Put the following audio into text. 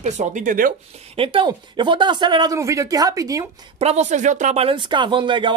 Pessoal, entendeu? Então, eu vou dar uma acelerada no vídeo aqui rapidinho pra vocês verem eu trabalhando, escavando legal.